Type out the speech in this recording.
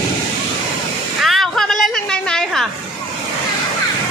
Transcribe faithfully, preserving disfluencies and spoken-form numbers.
อ้าวเข้ามาเล่นทางในในค่ะ